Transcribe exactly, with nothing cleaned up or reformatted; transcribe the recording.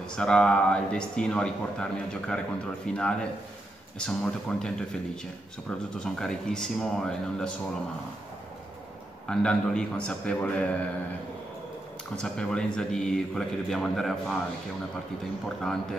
Sarà il destino a riportarmi a giocare contro il finale e sono molto contento e felice. Soprattutto sono carichissimo e non da solo, ma andando lì consapevole, consapevolezza di quello che dobbiamo andare a fare, che è una partita importante.